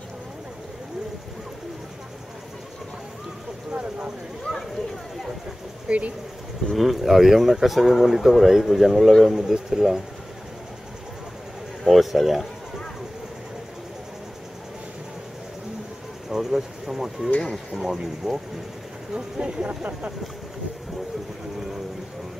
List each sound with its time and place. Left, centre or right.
4.5 s a sound: centre
5.9 s speech: right
6.7 s speech: centre
11.8 s speech: centre
16.3 s speech: centre
17.4 s speech: centre
17.8 s speech: centre
19.1 s speech: right